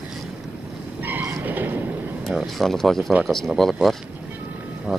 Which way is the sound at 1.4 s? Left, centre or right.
Right.